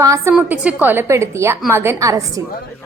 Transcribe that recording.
ശ്വാസം മുട്ടിച്ച് കൊലപ്പെടുത്തിയ മകൻ അറസ്റ്റിൽ.